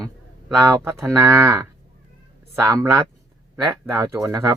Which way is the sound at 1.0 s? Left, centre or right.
Centre.